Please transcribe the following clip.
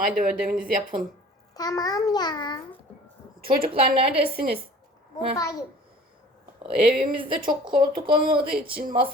Haydi ödevinizi yapın. Tamam ya. Çocuklar neredesiniz? Buradayım. Evimizde çok koltuk olmadığı için masa.